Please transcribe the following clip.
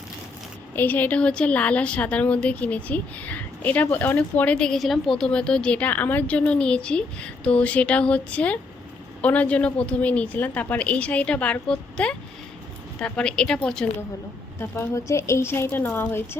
এই শাড়িটা হচ্ছে লাল আর সাদার মধ্যে কিনেছি। এটা অনেক পরে দেখেছিলাম। প্রথমে তো যেটা আমার জন্য নিয়েছি তো সেটা হচ্ছে ওনার জন্য প্রথমে নিয়েছিলাম। তারপর এই শাড়িটা বার করতে তারপরে এটা পছন্দ হলো, তারপর হচ্ছে এই শাড়িটা নেওয়া হয়েছে।